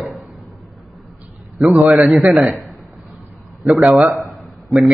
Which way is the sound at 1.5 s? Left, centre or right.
Centre.